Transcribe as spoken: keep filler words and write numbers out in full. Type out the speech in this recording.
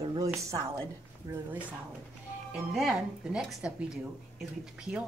They're really solid, really, really solid. And then the next step we do is we peel.